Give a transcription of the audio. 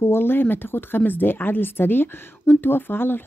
والله ما تاخد 5 دقايق على السريع وانت واقفة على.